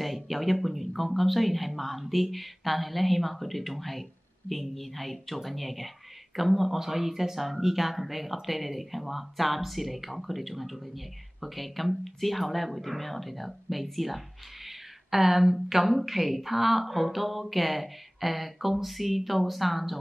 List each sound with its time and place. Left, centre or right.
0.0 s a woman's voice: centre